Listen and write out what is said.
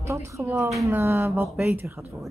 Dat gewoon wat beter gaat worden.